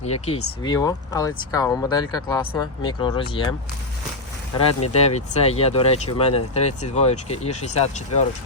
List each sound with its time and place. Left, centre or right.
0.0 s speech: centre
4.8 s speech: centre